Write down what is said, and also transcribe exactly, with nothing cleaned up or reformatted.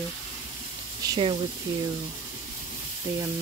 Share with you the